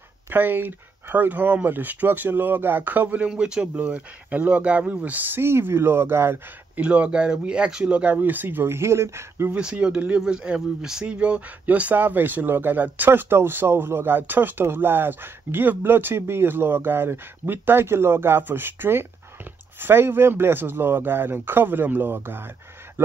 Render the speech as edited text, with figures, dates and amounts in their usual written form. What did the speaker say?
Pain, hurt, harm, or destruction, Lord God. Cover them with your blood. And Lord God, we receive you, Lord God. Lord God, and we ask you, Lord God, we receive your healing, we receive your deliverance, and we receive your salvation, Lord God. Now touch those souls, Lord God. Touch those lives. Give blood to your beings, Lord God. And we thank you, Lord God, for strength, favor, and blessings, Lord God, and cover them, Lord God.